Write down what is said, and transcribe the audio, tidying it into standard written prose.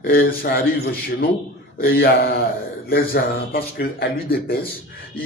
Et ça arrive chez nous. Et il y a les uns, parce qu'à l'UDPS, il